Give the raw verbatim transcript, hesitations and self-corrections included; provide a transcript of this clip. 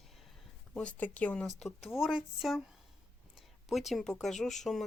Ось таке у нас тут твориться. Потім покажу, що ми.